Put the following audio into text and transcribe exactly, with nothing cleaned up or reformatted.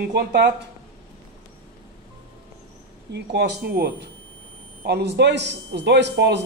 Um contato, encosto no outro. Ó, nos dois, os dois polos.